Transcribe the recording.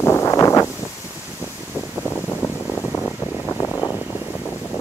(no speech)